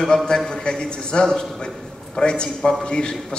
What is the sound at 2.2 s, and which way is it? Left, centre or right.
Speech, left.